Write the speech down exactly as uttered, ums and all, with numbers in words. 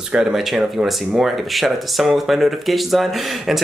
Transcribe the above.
Subscribe to my channel if you want to see more. I give a shout out to someone with my notifications on. And